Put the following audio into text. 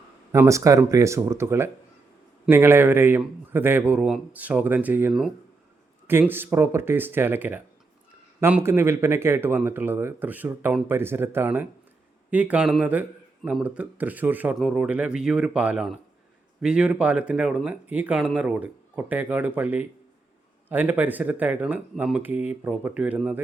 നമസ്കാരം പ്രിയ സുഹൃത്തുക്കളെ, നിങ്ങളേവരെയും ഹൃദയപൂർവ്വം സ്വാഗതം ചെയ്യുന്നു കിങ്സ് പ്രോപ്പർട്ടീസ് ചേലക്കര. നമുക്കിന്ന് വിൽപ്പനയ്ക്കായിട്ട് വന്നിട്ടുള്ളത് തൃശ്ശൂർ ടൗൺ പരിസരത്താണ്. ഈ കാണുന്നത് നമ്മുടെ തൃശ്ശൂർ ഷൊർണൂർ റോഡിലെ വിയ്യൂർ പാലാണ്. വിയ്യൂർ പാലത്തിന്റെ അവിടുന്ന് ഈ കാണുന്ന റോഡ് കൊട്ടേക്കാട് പള്ളി, അതിന്റെ പരിസരത്തായിട്ടാണ് നമുക്ക് ഈ പ്രോപ്പർട്ടി വരുന്നത്.